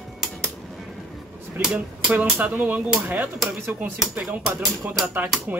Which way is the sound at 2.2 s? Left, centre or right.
Centre.